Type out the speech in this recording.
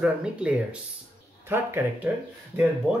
Layers. Third character, their body.